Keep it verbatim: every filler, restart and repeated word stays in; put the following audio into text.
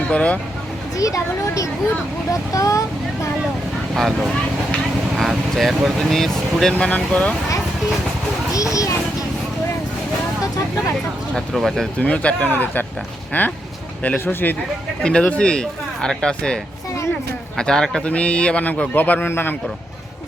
করো। G double O D good, good অর্থ ভালো। ভালো। আচ্ছা, এরপর তুমি স্টুডেন্ট বানান করো। S T D E N T student, student অর্থ ছাত্র বা ছাত্রী। ছাত্র বাচ্চা। তুমিও চারটার মধ্যে চারটা। হ্যাঁ, তাহলে শশী তিনটা ধরছি, আরেকটা আছে? আচ্ছা, আরেকটা তুমি ইয়ে বানান করো, গভর্নমেন্ট বানান করো।